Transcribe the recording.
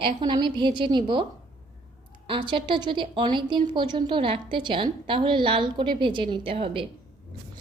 এখন আমি ভেজে নিব। আচারটা যদি অনেক দিন পর্যন্ত রাখতে চান তাহলে লাল করে ভেজে নিতে হবে।